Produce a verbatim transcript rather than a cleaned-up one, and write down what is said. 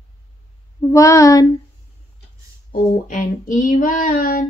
One. O N E one.